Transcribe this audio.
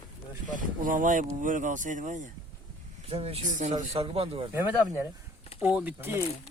Ulan var ya bu böyle kalsaydı var ya. Bir tane şey, sargı bandı vardı. Mehmet abi nerede? O bitti.